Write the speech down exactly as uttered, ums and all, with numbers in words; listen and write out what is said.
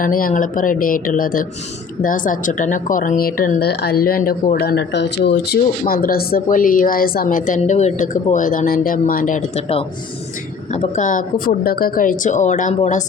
ഞങ്ങളിപ്പോൾ റെഡി ആയിട്ടുള്ളത്. ഇതാ സച്ചുട്ടനൊക്കെ ഉറങ്ങിയിട്ടുണ്ട്. അല്ലു എന്റെ കൂടെ ഉണ്ട് കേട്ടോ. ചോദിച്ചു മദ്രസ ഇപ്പോൾ ലീവായ സമയത്ത് എന്റെ വീട്ടിലേക്ക് പോയതാണ്, എന്റെ അമ്മാന്റെ അടുത്ത് കേട്ടോ. അപ്പോൾ കാക്കു ഫുഡൊക്കെ കഴിച്ച് ഓടാൻ പോണ.